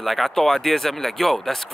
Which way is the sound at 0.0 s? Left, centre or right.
Centre.